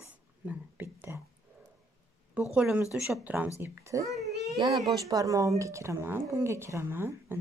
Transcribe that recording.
Mana bitta. Bu qo'limizda ushlab turamiz ipni. Yana bosh barmog'imga kiraman, bunga kiraman.